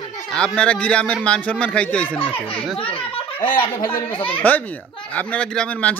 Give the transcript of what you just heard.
আপনারা গ্রামের মান সম্মান খাইতে আইছেন নাকি? হ্যাঁ মিয়া, আপনারা গ্রামের মান।